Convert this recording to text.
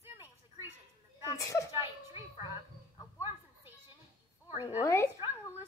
Consuming secretions from the back of a giant tree frog, a warm sensation, euphoria, What? Strong.